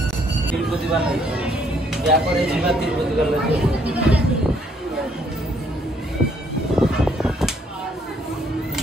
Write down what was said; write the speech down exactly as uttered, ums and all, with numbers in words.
ତିରୁପତି ବାଲାଜୀ। ୟା ପରେ ଯିବା ତିରୁପତି ବାଲାଜୀ।